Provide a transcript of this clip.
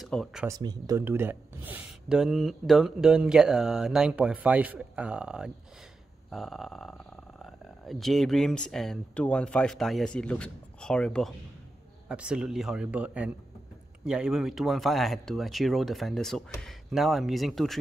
Oh, trust me, don't do that. Don't get a 9.5 J rims and 215 tires. It looks horrible, absolutely horrible. And yeah, even with 215, I had to actually roll the fender. So now I'm using